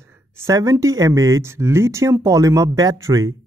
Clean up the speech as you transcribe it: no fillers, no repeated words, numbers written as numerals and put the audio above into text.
70 mAh lithium polymer battery.